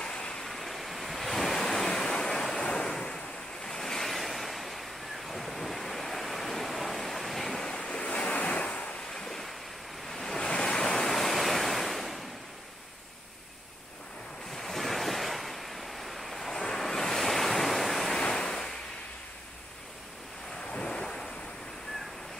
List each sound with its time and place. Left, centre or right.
0.0 s a sound: left
0.4 s waves: centre
7.6 s waves: centre
9.1 s waves: centre
14.5 s waves: centre
18.1 s waves: centre
20.7 s waves: left